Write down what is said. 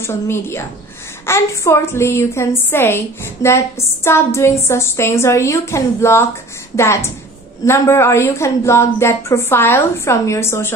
Media. And fourthly, you can say that stop doing such things, or you can block that number or you can block that profile from your social.